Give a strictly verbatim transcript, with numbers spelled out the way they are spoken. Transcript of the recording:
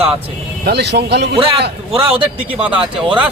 আছে। তাহলে সংখ্যালঘু ওরা ওরা ওদের টিকি বাঁধা আছে, ওরা।